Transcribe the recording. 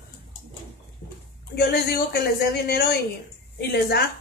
Yo les digo que les dé dinero y les da.